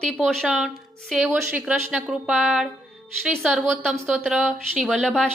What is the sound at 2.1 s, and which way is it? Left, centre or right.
Speech, centre.